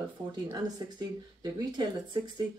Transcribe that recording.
14 and a 16. They retail at 60.